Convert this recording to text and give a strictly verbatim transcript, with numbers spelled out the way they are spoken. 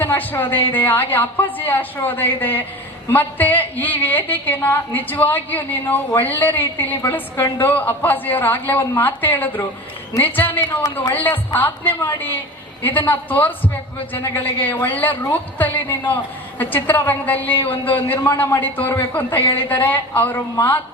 ಆಶೀರ್ವಾದ ಇದೆ, ಹಾಗೆ ಅಪ್ಪಾಜಿ ಆಶೀರ್ವಾದ ಇದೆ. ಮತ್ತೆ ಈ ವೇದಿಕೆನ ನಿಜವಾಗಿಯೂ ನೀನು ಒಳ್ಳೆ ರೀತಿಲಿ ಬಳಸ್ಕೊಂಡು, ಅಪ್ಪಾಜಿಯವರು ಆಗ್ಲೇ ಒಂದು ಮಾತು ಹೇಳಿದ್ರು, ನಿಜ ನೀನು ಒಂದು ಒಳ್ಳೆ ಸಾಧನೆ ಮಾಡಿ ಇದನ್ನ ತೋರಿಸ್ಬೇಕು ಜನಗಳಿಗೆ, ಒಳ್ಳೆ ರೂಪದಲ್ಲಿ ನೀನು ಚಿತ್ರರಂಗದಲ್ಲಿ ಒಂದು ನಿರ್ಮಾಣ ಮಾಡಿ ತೋರ್ಬೇಕು ಅಂತ ಹೇಳಿದ್ದಾರೆ. ಅವರು ಮಾತು.